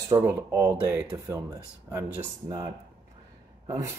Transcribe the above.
Struggled all day to film this. I'm just not.